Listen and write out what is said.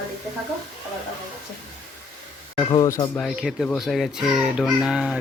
দেখতে থাকো, আবার কথা হচ্ছে। দেখো সবাই খেতে বসে গেছে, ডোনা।